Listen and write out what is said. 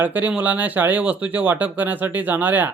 शाळकरी मुलांना शालेय वस्तूचे वाटप करण्यासाठी जाणाऱ्या.